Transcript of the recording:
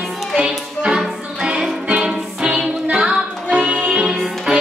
Листечка злетить всім на.